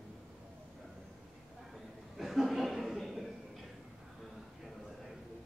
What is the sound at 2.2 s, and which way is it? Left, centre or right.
Chuckle, centre.